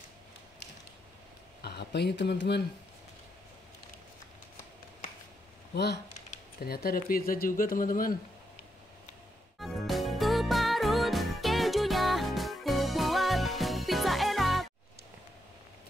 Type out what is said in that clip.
Apa ini teman-teman? Wah, ternyata ada pizza juga teman-teman. Ku parut kejunya, ku buat pizza enak.